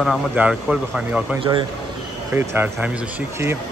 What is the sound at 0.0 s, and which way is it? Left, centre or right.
Speech, centre.